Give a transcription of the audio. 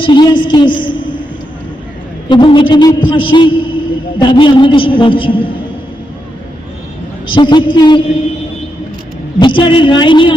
Serious case এবং এটা নিয়ে ফাঁসি দাবি আমাদের সবার ছিল। সেক্ষেত্রে বিচারের রায় নিয়ে।